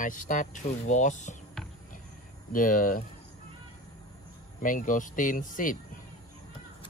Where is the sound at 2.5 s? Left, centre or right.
Left.